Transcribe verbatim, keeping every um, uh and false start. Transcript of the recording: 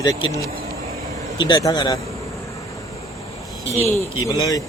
จะกิน กินได้ทั้งอะนะ ขี่ขี่มันเลย.